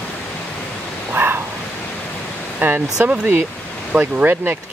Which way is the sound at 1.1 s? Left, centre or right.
Right.